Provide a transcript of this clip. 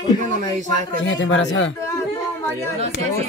¿Por qué no me avisaste? ¿Quién está embarazada? No sé.